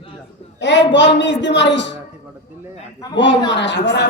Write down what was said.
এই বল নিচ দিয়ে মারিস, বল মারা।